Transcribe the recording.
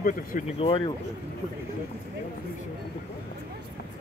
Об этом сегодня говорил, блядь. Ничего не.